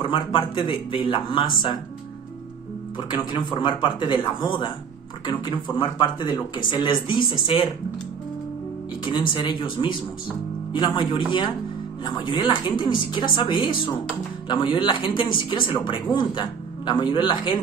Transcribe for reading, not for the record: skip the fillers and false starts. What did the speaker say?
Formar parte de la masa, porque no quieren formar parte de la moda, porque no quieren formar parte de lo que se les dice ser y quieren ser ellos mismos. Y la mayoría de la gente ni siquiera sabe eso. La mayoría de la gente ni siquiera se lo pregunta. La mayoría de la gente